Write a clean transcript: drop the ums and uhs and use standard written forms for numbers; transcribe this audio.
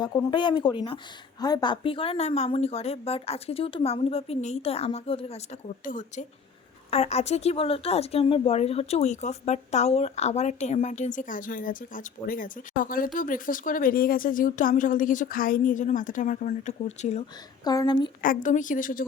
কোনোটাই আমি করি না, হয় বাপি করে নয় মামুনি করে। বাট আজকে যেহেতু মামুনি বাপি নেই, তাই আমাকে ওদের কাজটা করতে হচ্ছে। আর আজকে কী বলতো, আজকে আমার বরের হচ্ছে week of, but তাও ওর আবার একটা এমার্জেন্সি কাজ হয়ে গেছে, কাজ পড়ে গেছে। সকালে তো ব্রেকফাস্ট করে বেরিয়ে গেছে, যেহেতু আমি সকাল থেকে কিছু খাইনি, এই জন্য মাথাটা আমার কেমন একটা করছিল, কারণ আমি একদমই খিদে সহ্য।